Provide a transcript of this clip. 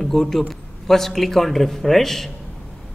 Go to first click on refresh.